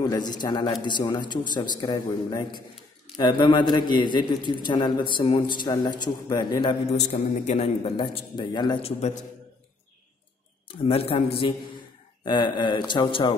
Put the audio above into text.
ለዚህ ቻናል አዲስ የሆናችሁ subscribe ወይም like በማድረግ የዜድ ቲዩብ ቻናል ቤተሰብ መሆን ትችላላችሁ። በሌላ ቪዲዮ እስከምንገናኝ በያላችሁበት መልካም ጊዜ። ቻው ቻው።